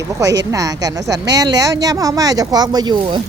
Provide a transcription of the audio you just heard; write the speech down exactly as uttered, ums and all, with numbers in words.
บ่ค่อยเห็นหน้ากันว่าซั่นแม่นแล้วยามเฮามาเจ้าของบ่อยู่